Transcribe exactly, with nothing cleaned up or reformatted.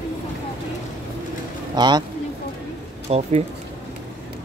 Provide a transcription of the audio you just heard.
Ha? Coffee?